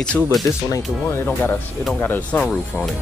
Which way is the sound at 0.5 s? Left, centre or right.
Left.